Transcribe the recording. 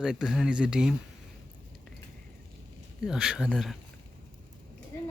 দেখতেছেন এই যে ডিম, অসাধারণ।